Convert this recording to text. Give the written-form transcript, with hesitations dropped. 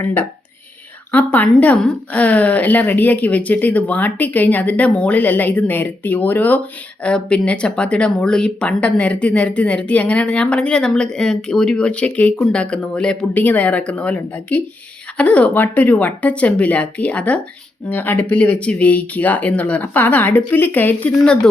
പണ്ടം. ആ പണ്ടം എല്ലാം റെഡിയാക്കി വെച്ചിട്ട് ഇത് വാട്ടിക്കഴിഞ്ഞ് അതിന്റെ മുകളിലെല്ലാം ഇത് നിരത്തി ഓരോ പിന്നെ ചപ്പാത്തിയുടെ മുകളിൽ ഈ പണ്ടം നിരത്തി നിരത്തി നിരത്തി അങ്ങനെയാണ് ഞാൻ പറഞ്ഞില്ലേ, നമ്മൾ ഒരു പക്ഷേ കേക്ക് ഉണ്ടാക്കുന്ന പോലെ പുഡിങ് തയ്യാറാക്കുന്ന പോലെ ഉണ്ടാക്കി അത് വട്ടച്ചെമ്പിലാക്കി അത് അടുപ്പിൽ വെച്ച് വേവിക്കുക എന്നുള്ളതാണ്. അപ്പോൾ അത് അടുപ്പിൽ കയറ്റുന്നത്.